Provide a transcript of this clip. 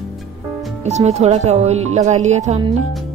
इसमें थोड़ा सा ऑयल लगा लिया था हमने।